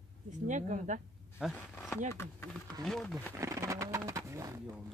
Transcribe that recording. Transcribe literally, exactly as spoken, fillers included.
Ты снегом, да? А? Снегом. Вот бы. Вот.